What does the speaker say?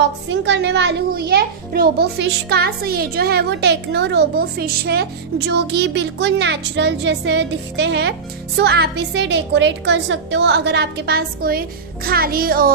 Unboxing करने वाली हुई है रोबो फिश का। सो ये जो है वो techno robo fish है जो कि बिल्कुल नेचुरल जैसे दिखते हैं। सो आप इसे डेकोरेट कर सकते हो अगर आपके पास कोई खाली।